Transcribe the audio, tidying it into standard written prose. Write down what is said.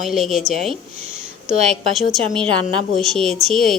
লেগে যায়। তো এক পাশে হচ্ছে আমি রান্না বসিয়েছি।